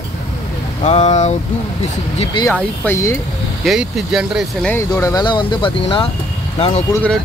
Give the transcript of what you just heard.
256 GB i5 8th generation. இதோட விலை வந்து பார்த்திங்கன்னா நாங்கள் கொடுக்குற.